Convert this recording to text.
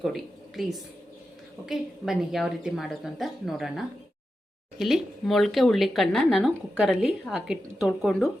ಕೊಡಿ please. Okay, ಬನ್ನಿ ಯಾವ ರೀತಿ ಮಾಡೋದು ಅಂತ ನೋಡೋಣ. ಇಲ್ಲಿ ಮೊಳಕೆ ಹುರುಳಿಕಾಳನ್ನ ನಾನು ಕುಕ್ಕರಲ್ಲಿ ಹಾಕಿ ತೊಳ್ಕೊಂಡು.